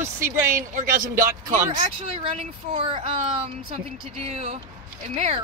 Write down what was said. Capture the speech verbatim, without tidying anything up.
Pussy Brain Orgasm dot com. You're actually running for um, something to do a mayor.